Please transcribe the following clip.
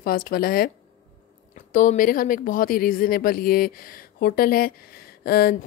Fast वाला है। तो मेरे ख़्याल में एक बहुत ही रीज़नेबल ये होटल है।